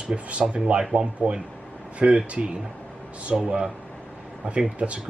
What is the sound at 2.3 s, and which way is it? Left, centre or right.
Speech, right.